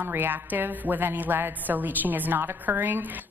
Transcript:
Non-reactive with any lead, so leaching is not occurring.